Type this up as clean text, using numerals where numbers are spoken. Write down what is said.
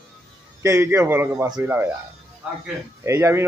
¿Qué fue lo que pasó? Y la verdad. ¿A qué? Ella vino.